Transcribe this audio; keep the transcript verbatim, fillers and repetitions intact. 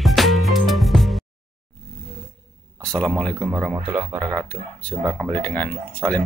Assalamualaikum warahmatullahi wabarakatuh. Jumpa kembali dengan Salim.